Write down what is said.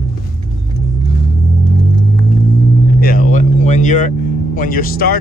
Yeah, when you're starting.